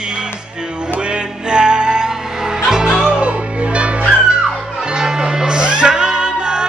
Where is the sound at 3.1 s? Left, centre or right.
Right.